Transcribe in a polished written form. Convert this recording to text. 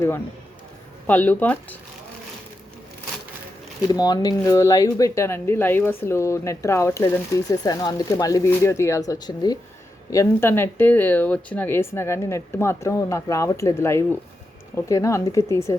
ఇదిగోండి పళ్ళు పార్ట్. ఇది మార్నింగ్ లైవ్ పెట్టానండి. లైవ్ అసలు నెట్ రావట్లేదని తీసేసాను, అందుకే మళ్ళీ వీడియో తీయాల్సి వచ్చింది. ఎంత నెట్ వచ్చినా వేసినా కానీ నెట్ మాత్రం నాకు రావట్లేదు లైవ్, ఓకేనా? అందుకే తీసేసాను.